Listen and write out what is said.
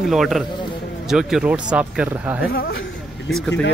Loader जो कि road साफ कर रहा है, इसको तो ये।